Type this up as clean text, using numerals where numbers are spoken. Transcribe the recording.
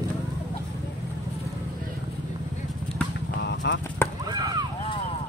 Aha.